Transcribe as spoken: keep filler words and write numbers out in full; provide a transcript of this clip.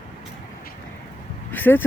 Все це.